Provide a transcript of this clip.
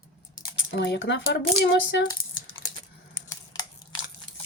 Ой, як нафарбуємося.